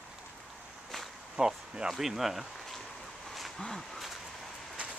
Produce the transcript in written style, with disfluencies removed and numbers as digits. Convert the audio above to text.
Hoth, yeah, I've been there.